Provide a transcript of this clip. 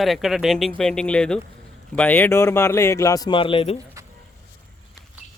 ఎక్కడ denting painting లేదు. ఏ door మారలే, ఏ glass మారలేదు.